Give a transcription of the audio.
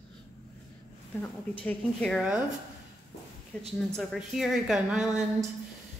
That will be taken care of. Kitchen is over here. You've got an island.